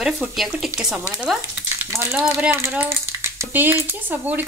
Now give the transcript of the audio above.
ଫୁଟିବାକୁ ଟିକେ ସମୟ ଦେବା। ଭଲ ଭାବରେ ଆମର ଫୁଟି ଯାଇଛି ସବୁଗୁଡ଼ିକ।